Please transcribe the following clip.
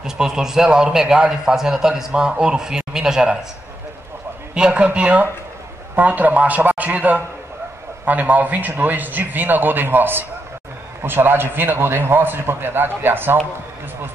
Do expositor José Lauro Megale, Fazenda Talismã, Ouro Fino, Minas Gerais. E a campeã, outra marcha batida, animal 22, Divina Golden Horse. Puxa lá, Divina Golden Horse, de propriedade e criação do expositor.